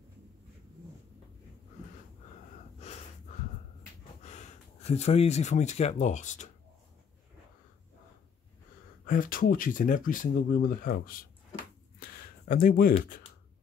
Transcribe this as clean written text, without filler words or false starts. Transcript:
It's very easy for me to get lost. I have torches in every single room of the house. And they work.